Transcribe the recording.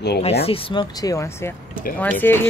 A little warm. I see smoke too. You want to see it? Yeah, want to see it?